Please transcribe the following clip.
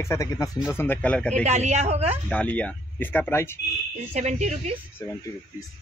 देख सकते हैं कितना सुंदर सुंदर कलर का। देखिए डालिया होगा, डालिया। इसका price 70 rupees. 70 rupees.